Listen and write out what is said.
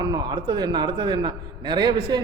பண்ணணும், அடுத்தது என்ன, அடுத்தது என்ன, நிறைய விஷயங்கள்.